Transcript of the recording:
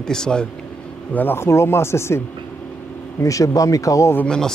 ישראל, ואנחנו לא מהססים. מי שבא מקרוב ומנסה